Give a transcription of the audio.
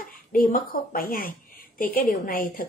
đi mất hút 7 ngày. Thì cái điều này thực.